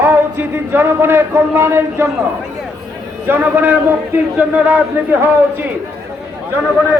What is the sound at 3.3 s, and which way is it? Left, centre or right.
A man's voice, right.